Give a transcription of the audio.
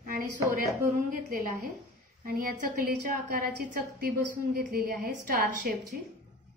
आणि सोऱ्यात भरून घेतलेला आहे आणि या चकलीच्या आकाराची चकती बसवून घेतलेली आहे स्टार शेपची.